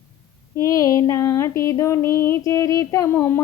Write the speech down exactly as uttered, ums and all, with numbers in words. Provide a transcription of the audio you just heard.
ఏ నాటిదో నీ చరితము.